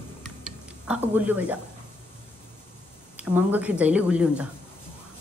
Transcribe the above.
गुलियो भएछ। मम्मीको खिर जहिले गुलियो हुन्छ।